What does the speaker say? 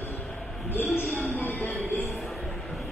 出口案内板です。